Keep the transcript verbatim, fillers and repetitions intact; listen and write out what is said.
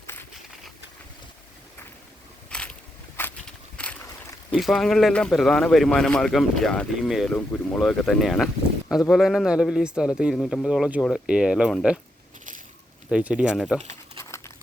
ഈ ഭാഗങ്ങളിലെല്ലാം പ്രധാന വരുമാന മാർഗം ജാതിയും ഏലവും കുരുമുളകൊക്കെ തന്നെയാണ്. അതുപോലെ തന്നെ നിലവിൽ ഈ സ്ഥലത്ത് ഇരുന്നൂറ്റമ്പതോളം ചുവട് ഏലമുണ്ട്. തൈച്ചെടിയാണ് കേട്ടോ.